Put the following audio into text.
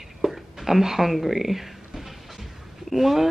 I'm hungry. What?